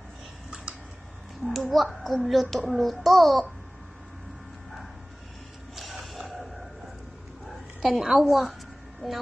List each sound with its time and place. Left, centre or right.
1.4 s a child's voice: centre
5.8 s music: centre
7.8 s a child's voice: centre